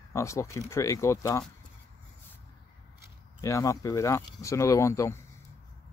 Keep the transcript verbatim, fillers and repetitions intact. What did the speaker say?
That's looking pretty good, that. Yeah, I'm happy with that. That's another one done.